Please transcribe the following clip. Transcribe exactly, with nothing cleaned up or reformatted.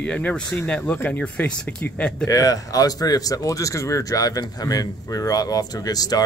I've never seen that look on your face like you had there. Yeah, I was pretty upset. Well, just because we were driving. I mean, we were off to a good start.